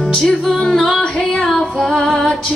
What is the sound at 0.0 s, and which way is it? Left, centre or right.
Music, centre.